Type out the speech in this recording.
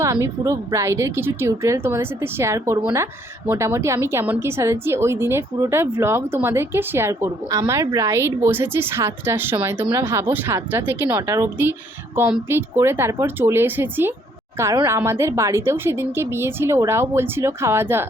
আমি পুরো ব্রাইডের কিছু টিউটোরিয়াল তোমাদের সাথে শেয়ার করব না, মোটামুটি আমি কেমন কী সাজাচ্ছি ওই দিনের পুরোটা ভ্লগ তোমাদেরকে শেয়ার করব। আমার ব্রাইড বসেছে 7টার সময়, তোমরা ভাবো 7টা থেকে 9টার অবধি কমপ্লিট করে তারপর চলে এসেছি। কারণ আমাদের বাড়িতেও সেদিনকে বিয়ে ছিল, ওরাও বলছিল খাওয়া দাওয়া।